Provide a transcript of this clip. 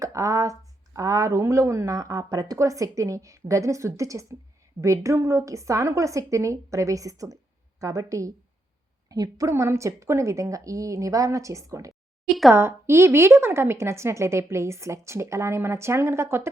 ఆ రూమ్లో ఉన్న ఆ ప్రతికూల శక్తిని గదిని శుద్ధి చేస్తుంది. బెడ్రూమ్లోకి సానుకూల శక్తిని ప్రవేశిస్తుంది. కాబట్టి ఇప్పుడు మనం చెప్పుకునే విధంగా ఈ నివారణ చేసుకోండి. ఇక ఈ వీడియో కనుక మీకు నచ్చినట్లయితే ప్లీజ్ లైక్ చేయండి. అలానే మన ఛానల్ కనుక కొత్త